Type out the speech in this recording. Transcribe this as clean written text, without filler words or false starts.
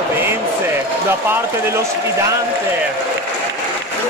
Parvenze da parte dello sfidante.